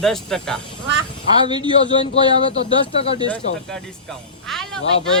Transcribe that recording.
10%. વાહ. આ વિડીયો જોઈને કોઈ આવે તો 10% ડિસ્કાઉન્ટ. 10% ડિસ્કાઉન્ટ. વાહ હાલો ભાઈ. ભાઈ.